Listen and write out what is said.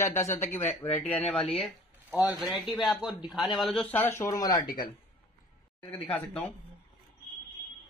10,000 तक की वैरायटी रहने वाली है। और वैरायटी में आपको दिखाने वाला जो सारा शोरूम वाला आर्टिकल दिखा सकता हूँ।